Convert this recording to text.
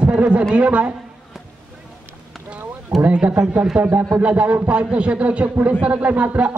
स्पर्धेचा नियम आहे. पुन्हा एकदा कट करतो, बॅकफुटला जाऊन पॉईंटचा क्षेत्ररक्षक पुढे सरकलाय, मात्र.